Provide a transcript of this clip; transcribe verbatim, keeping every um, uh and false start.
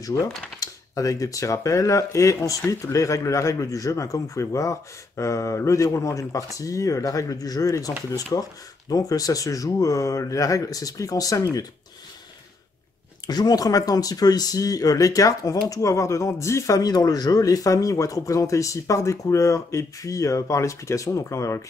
Joueurs avec des petits rappels, et ensuite les règles, la règle du jeu, ben, comme vous pouvez voir, euh, le déroulement d'une partie, euh, la règle du jeu et l'exemple de score. Donc euh, ça se joue, euh, la règle s'explique en cinq minutes. Je vous montre maintenant un petit peu ici euh, les cartes. On va en tout avoir dedans dix familles dans le jeu. Les familles vont être représentées ici par des couleurs et puis euh, par l'explication. Donc là, on va